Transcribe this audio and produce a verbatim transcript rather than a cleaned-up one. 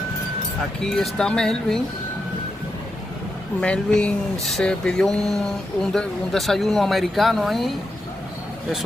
Aquí está Melvin. Melvin se pidió un, un, un desayuno americano ahí. Eso.